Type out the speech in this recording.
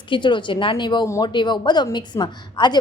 ખીચડો છે, નાની વહુ, મોટી વહુ, બધો મિક્સમાં. આજે.